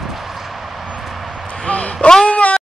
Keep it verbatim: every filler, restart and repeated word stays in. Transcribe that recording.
Oh my!